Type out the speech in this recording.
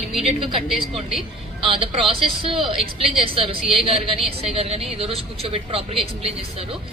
Immediate గా కట్టేసుకోండి. The process explain చేస్తారు CI గారు కానీ ఎస్ఐ గారు కానీ, ఏదో రోజు కూర్చోబెట్టి ప్రాపర్ గా ఎక్స్ప్లెయిన్ చేస్తారు.